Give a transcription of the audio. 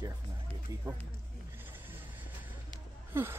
Careful now here, people.